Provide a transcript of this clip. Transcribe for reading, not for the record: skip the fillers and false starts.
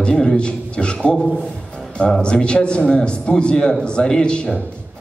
Владимирович Тишков. Замечательная студия «Заречье».